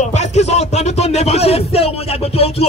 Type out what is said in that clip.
Parce qu'ils ont entendu ton évangile.